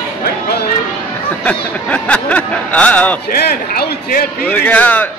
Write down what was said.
Uh-oh. Jen, how is Jan beating Look out.